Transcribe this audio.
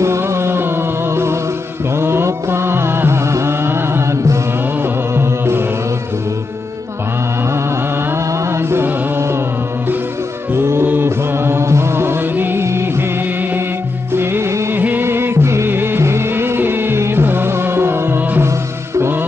কপাল গোপাল ও হৰি হে।